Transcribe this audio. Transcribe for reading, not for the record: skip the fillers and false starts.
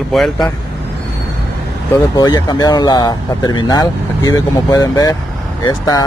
Vuelta. Entonces pues ya cambiaron la terminal. Aquí ve como pueden ver, esta.